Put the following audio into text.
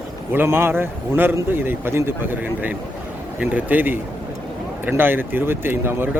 உளமாற உணர்ந்து இதை பதிந்து பகிர்கின்றேன். இன்று தேதி 2025ஆம் வருடம்.